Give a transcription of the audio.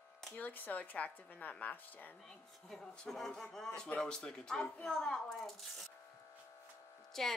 You look so attractive in that mask, Jen. Thank you. That's what I was thinking too. I feel that way. Jen.